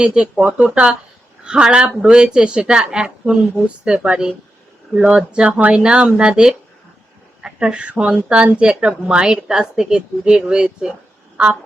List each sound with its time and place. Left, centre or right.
0.0 s speech: centre